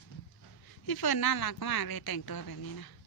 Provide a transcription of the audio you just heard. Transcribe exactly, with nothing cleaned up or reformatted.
พี่เฟิร์นน่ารักมากเลยแต่งตัวแบบนี้นะ